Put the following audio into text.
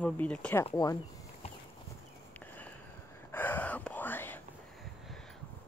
Will be the cat one. Oh boy.